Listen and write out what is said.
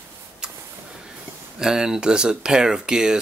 And there's a pair of gears.